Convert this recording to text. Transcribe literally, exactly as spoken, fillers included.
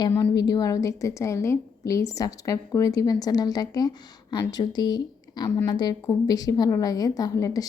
এমন ভিডিও আরও দেখতে চাইলে প্লিজ সাবস্ক্রাইব করে দিবেন চ্যানেলটাকে। আর যদি আপনাদের খুব বেশি ভালো লাগে তাহলে একটা।